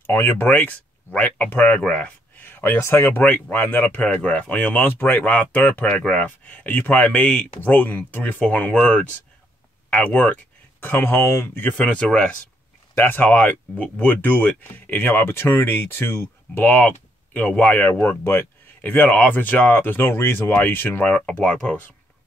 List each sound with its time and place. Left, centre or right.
0.0 s speech: left
3.1 s speech: left
9.8 s speech: left
11.7 s speech: centre
12.9 s speech: left
21.1 s speech: centre